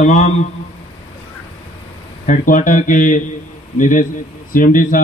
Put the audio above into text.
तमाम हेडक्वार्टर के निदेशक CMD साहब।